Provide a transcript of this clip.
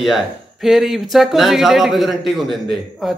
है। फिर चेक हो जाएगी। साहब आप गारंटी को देंदे।